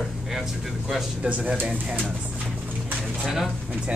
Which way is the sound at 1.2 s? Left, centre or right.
Right.